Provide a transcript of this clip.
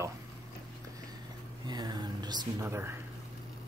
And just another.